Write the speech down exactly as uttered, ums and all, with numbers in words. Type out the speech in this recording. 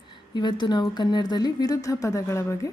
ಇವತ್ತು ನಾವು ಕನ್ನಡದಲ್ಲಿ ವಿರುದ್ಧ ಪದಗಳ ಬಗ್ಗೆ.